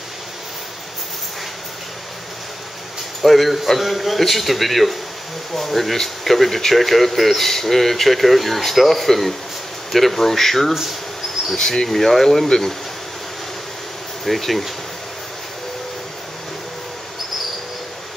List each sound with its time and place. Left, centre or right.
3.2 s speech: centre
10.7 s speech: centre
11.5 s speech: left
14.2 s speech: centre